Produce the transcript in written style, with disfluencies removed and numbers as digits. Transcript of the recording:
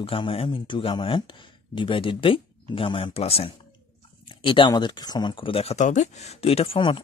Gamma m into gamma n divided by gamma m plus n, এটা আমাদেরকে প্রমাণ করে দেখাতে হবে। তো এটা প্রমাণ।